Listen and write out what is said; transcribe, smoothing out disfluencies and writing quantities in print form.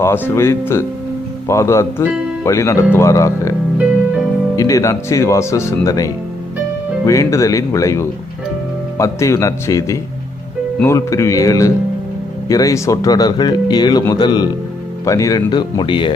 ஆசீர்வதித்து பாதுகாத்து வழிநடத்துவாராக. இன்றைய நற்செய்தி வாச சிந்தனை: வேண்டுதலின் விளைவு. மத்தேயு நற்செய்தி நூல் பிரிவு 7, இறை சொற்றொடர்கள் 7 முதல் 12 முடிய.